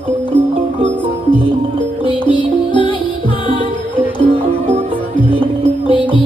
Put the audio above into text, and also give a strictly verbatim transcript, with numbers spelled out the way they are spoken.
ไม่บินไม่พัน ไม่มี